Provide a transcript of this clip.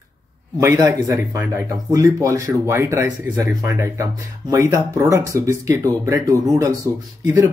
Maida is a refined item. Fully polished white rice is a refined item. Maida products, biscuit, bread, noodles, ಇದ್ರ.